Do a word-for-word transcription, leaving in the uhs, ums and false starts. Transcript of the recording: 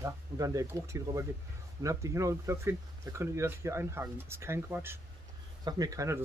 Ja, und dann der Gurt hier drüber geht. Und dann habt ihr hier noch ein Knöpfchen, da könntet ihr das hier einhaken. Ist kein Quatsch. Sagt mir keiner, das.